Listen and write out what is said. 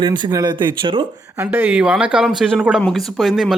Green signal అయితే ఇచ్చారు. అంటే ఈ వానాకాలం సీజన్ కూడా ముగిసిపోయింది.